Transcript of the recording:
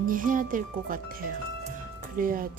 해야 될 것 같아요. 그래야지.